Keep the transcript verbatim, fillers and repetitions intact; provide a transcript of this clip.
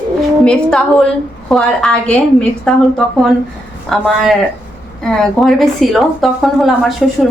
মেফতাহুল হওয়ার আগে, মেফতাহুল তখন আমার গর্ভে ছিল, তখন হলো আমার শ্বশুর।